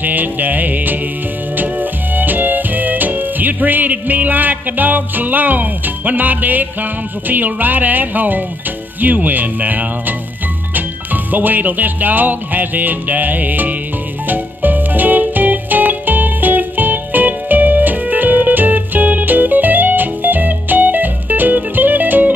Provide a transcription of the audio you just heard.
His day. You treated me like a dog so long. When my day comes, we'll feel right at home. You win now, but wait till this dog has his day.